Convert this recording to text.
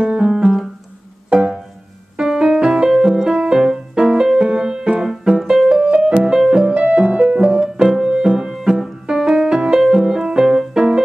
(no speech)